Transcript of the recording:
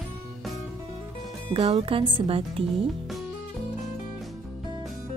Gaulkan sebati.